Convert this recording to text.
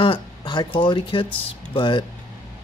Not high quality kits, but